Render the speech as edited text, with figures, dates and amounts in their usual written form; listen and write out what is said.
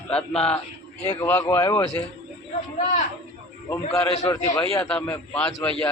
રાતના 1 વાગવા આવ્યો છે. ઓમકારેશ્વરથી ભાગ્યા હતા અમે 5 વાગ્યા.